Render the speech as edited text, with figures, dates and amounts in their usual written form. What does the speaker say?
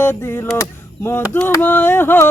দিল মধুময়।